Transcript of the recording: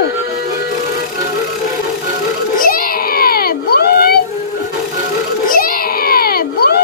Yeah, boy! Yeah, boy!